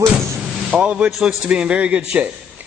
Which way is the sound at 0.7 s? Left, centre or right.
Right.